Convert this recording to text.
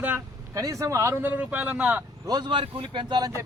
కనీసం 600 రూపాయలన్న రోజువారీ కూలి పెంచాలని చెప్పి.